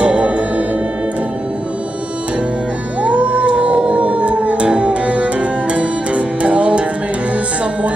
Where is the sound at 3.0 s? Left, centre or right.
Right.